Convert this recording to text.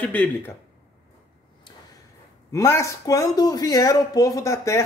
Bíblica. Mas quando vier o povo da terra